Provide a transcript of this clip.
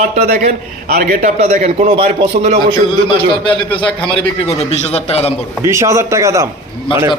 দেখেন আর গেট আপটা দেখেন, কোনো বাইর পছন্দ হলে অবশ্যই দ্রুত মাস্টার পেয়ার নিতে চায়, খামারে বিক্রি করবে, 20,000 টাকা দাম পড়বে। 20,000 টাকা দাম, মানে।